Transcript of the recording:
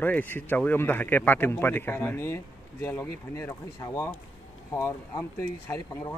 Acid chawi omda haike patimung patikha. Je logi phainai rok khai sao hor amtwi sari pangrok.